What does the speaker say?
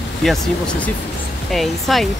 E assim você se fixa. É isso aí.